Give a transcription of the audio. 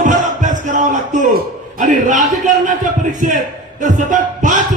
अभ्यास करावा लागतो आणि राजकारणाच्या परीक्षेत तर सतत 5.